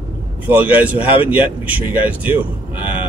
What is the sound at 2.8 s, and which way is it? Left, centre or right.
Speech, left.